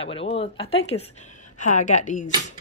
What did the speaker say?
What it was. I think it's how I got these.